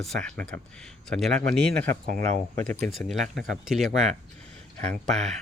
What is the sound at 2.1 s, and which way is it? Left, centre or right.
Speech, right.